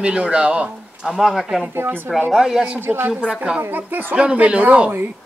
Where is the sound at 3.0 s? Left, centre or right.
Right.